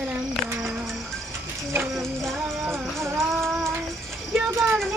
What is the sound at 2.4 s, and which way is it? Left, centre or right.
Music, right.